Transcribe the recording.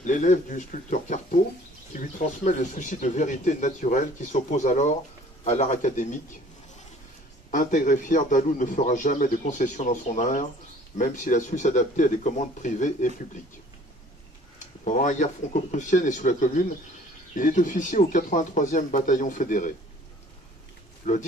L'élève du sculpteur Carpeaux, qui lui transmet le souci de vérité naturelle qui s'oppose alors à l'art académique. Intègre et fier, Dalou ne fera jamais de concessions dans son art, même s'il a su s'adapter à des commandes privées et publiques. Pendant la guerre franco-prussienne et sous la Commune, il est officier au 83e bataillon fédéré. Le